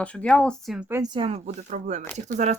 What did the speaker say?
Що дьявол, з цими пенсіями буде проблема. Ті, хто зараз.